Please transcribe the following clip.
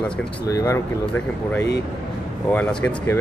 Las gentes que se lo llevaron, que los dejen por ahí, o a las gentes que